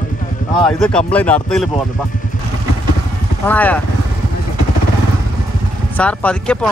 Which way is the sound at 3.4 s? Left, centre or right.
Centre.